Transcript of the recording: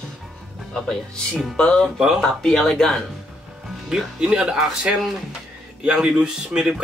Apa ya? Simple, tapi elegan. Ini ada aksen yang didus mirip.